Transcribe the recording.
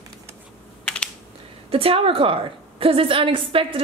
The Tower card, because it's unexpected.